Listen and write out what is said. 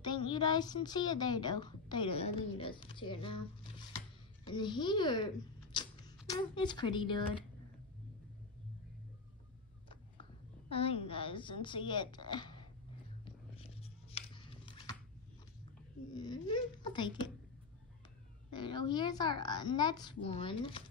Think you guys can see it? There you go. There you go. I think you guys can see it now. And here, it's pretty good. I think you guys can see it. I'll take it. There you go. Here's our next one.